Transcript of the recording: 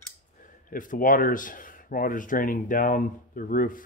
If the water's draining down the roof